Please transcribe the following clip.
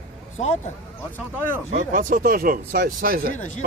Solta. Pode soltar o jogo. Pode soltar o jogo. Sai, sai, Zé. Gira, gira.